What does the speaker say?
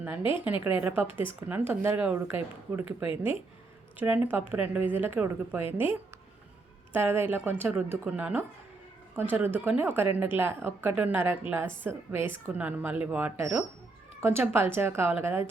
నేను ఇక్కడ ఎర్రపప్పు తీసుకున్నాను, తొందరగా ఉడికిపోయింది. చూడండి, పప్పు 2 విజిల్లకి ఉడికిపోయింది. తర్వాత ఇలా కొంచెం రుద్దుకున్నాను. కొంచెం రుద్దుకొని ఒక 1.5 గ్లాసు వేసుకున్నాను. మళ్ళీ వాటరు కొంచెం పల్చగా కావాలి కదా.